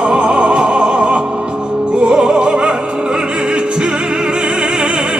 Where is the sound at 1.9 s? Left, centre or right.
Right.